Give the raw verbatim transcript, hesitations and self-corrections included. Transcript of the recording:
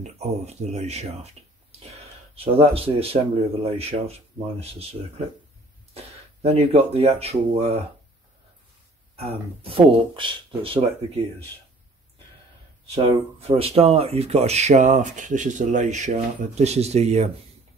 Of the layshaft. So that's the assembly of a layshaft minus the circlip. Then you've got the actual uh, um, forks that select the gears. So for a start, you've got a shaft. This is the lay shaft. This is the uh,